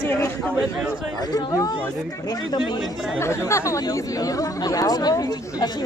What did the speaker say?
Regte mense. Ja, as jy